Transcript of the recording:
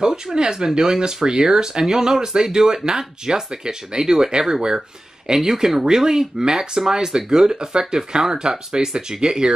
Coachmen has been doing this for years, and you'll notice they do it not just the kitchen, they do it everywhere. And you can really maximize the good, effective countertop space that you get here.